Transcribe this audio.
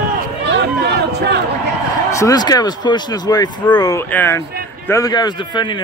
So this guy was pushing his way through, and the other guy was defending.